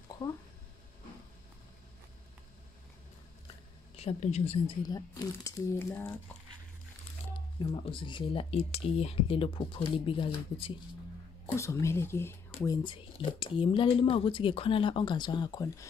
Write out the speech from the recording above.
Mhlawumpe nje uzenzela itiye lakho noma uzidlela itiye. Lelo phupho libika-ke ukuthi kuzomele-ke wenze itiye. Mlaleli, uma ukuthi-ke khona la ongazwanga khona.